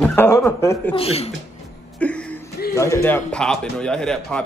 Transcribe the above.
Hold on. You all hear that pop? You know, you all hear that pop?